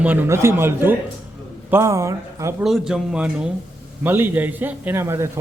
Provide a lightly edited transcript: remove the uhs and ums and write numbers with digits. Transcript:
જમવાનું નથી મળતું, પણ આપણું જમવાનું મળી જાય છે, એના માટે.